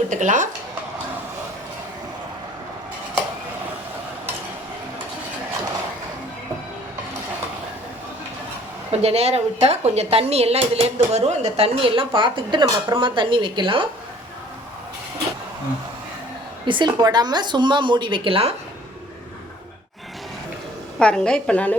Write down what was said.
விட்டுக்கலாம். கொஞ்சம் நேரம் விட்டால் கொஞ்சம் தண்ணி எல்லாம் இதுலேருந்து வரும். இந்த தண்ணி எல்லாம் பார்த்துக்கிட்டு நம்ம அப்புறமா தண்ணி வைக்கலாம். விசில் போடாமல் சும்மா மூடி வைக்கலாம். பாருங்கள், இப்போ நான்.